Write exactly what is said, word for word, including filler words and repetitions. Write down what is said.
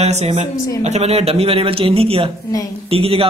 है? सेम है। अच्छा, मैंने dummy variable change नहीं किया? नहीं। टी की जगह।